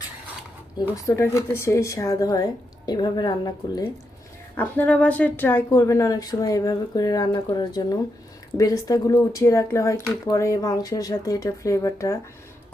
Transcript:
গোস্তটা খেতে সেই স্বাদ হয় এভাবে রান্না করলে। আপনারা বাসায় ট্রাই করবেন অনেক সময় এভাবে করে রান্না করার জন্য। বেরেস্তাগুলো উঠিয়ে রাখলে হয় কি, পরে মাংসের সাথে এটা ফ্লেভারটা।